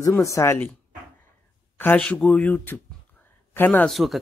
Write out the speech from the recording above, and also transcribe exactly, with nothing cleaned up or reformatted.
Yanzu misali, ka shigo YouTube, kana so ka.